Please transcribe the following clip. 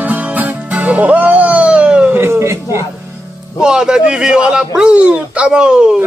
Oh! Moda de viola bruta, amor!